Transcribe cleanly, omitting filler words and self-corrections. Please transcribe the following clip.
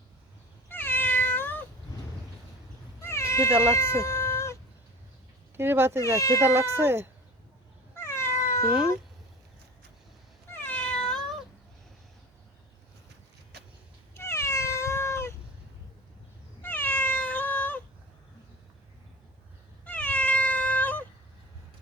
খিদা লাগছে? কিরে বাতিজা, খিদা লাগছে? হুম।